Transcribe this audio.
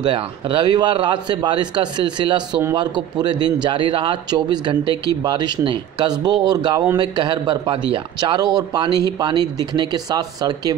गया। रविवार रात से बारिश का सिलसिला सोमवार को पूरे दिन जारी रहा। 24 घंटे की बारिश ने कस्बों और गांवों में कहर बरपा दिया। चारों ओर पानी ही पानी दिखने के साथ सड़कें।